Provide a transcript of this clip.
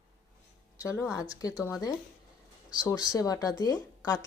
চলো আজকে তোমাদের সর্ষে বাটা দিয়ে কাতলা।